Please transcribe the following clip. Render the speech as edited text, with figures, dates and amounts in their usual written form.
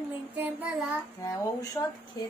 হ্যাঁ, ঔষধ খেতে।